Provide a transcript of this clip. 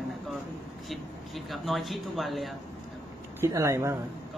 ก็คิดครับนอนคิดทุกวันเลยครับ คิดอะไรบ้าง